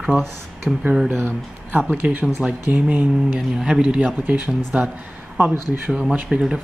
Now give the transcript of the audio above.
Cross compared applications like gaming and heavy duty applications that obviously show a much bigger difference.